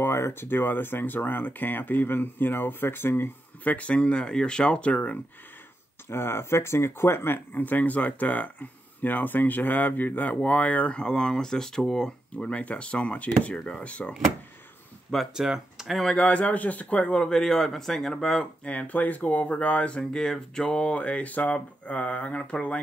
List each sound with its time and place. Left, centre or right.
0.0 s speech: left
3.6 s speech: left
6.0 s speech: left
11.0 s speech: left
12.4 s speech: left
15.3 s speech: centre
15.9 s speech: centre
16.2 s speech: left
17.1 s speech: centre
18.6 s speech: left
18.9 s speech: left
20.0 s speech: centre; by 22.8 s left